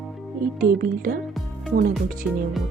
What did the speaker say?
এই টেবিলটা মনে করছি নেব।